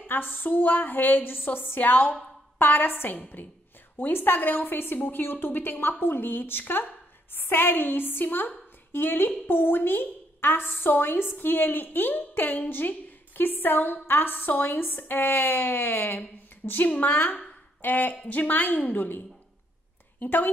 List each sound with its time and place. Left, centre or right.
0.0 s a woman's voice: left